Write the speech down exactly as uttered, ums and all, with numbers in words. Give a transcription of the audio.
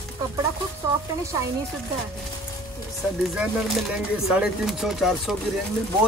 कपडा खूप सॉफ्ट आणि शायनी सुद्धा आहे. ऐसा डिजाइनर में लेंगे साढ़े तीन सौ चार सौ की रेंज में बहुत.